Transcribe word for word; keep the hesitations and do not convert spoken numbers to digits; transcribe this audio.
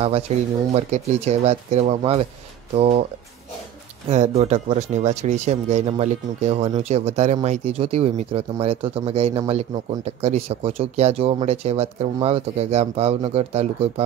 આ વાછડીની ઉંમર કેટલી છે એ વાત કરવામાં આવે તો દોઢક વર્ષની વાછડી છે એમ ગાયના માલિકનું કહેવાનું છે. વધારે માહિતી જોતી હોય મિત્રો તમારે તો તમે ગાયના માલિકનો કોન્ટેક્ટ કરી શકો છો. ક્યાં જોવા મળે છે એ વાત કરવામાં આવે તો કે ગામ ભાવનગર, તાલુકો.